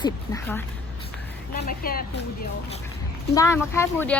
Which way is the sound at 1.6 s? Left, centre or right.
Left.